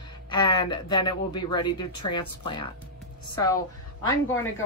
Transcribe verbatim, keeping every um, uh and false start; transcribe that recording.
and then it will be ready to transplant. So I'm going to go.